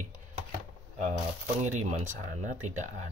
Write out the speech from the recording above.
pengiriman sana tidak.